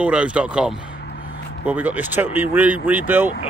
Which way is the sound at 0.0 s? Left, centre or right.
Centre.